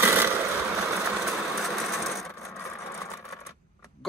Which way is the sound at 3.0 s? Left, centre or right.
Centre.